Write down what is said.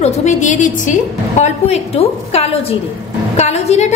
প্রথমে দিয়ে দিচ্ছি অল্প একটু কালো জিরে। কালো জিরেটা